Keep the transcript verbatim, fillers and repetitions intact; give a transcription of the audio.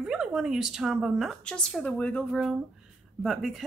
I really want to use Tombow not just for the wiggle room, but because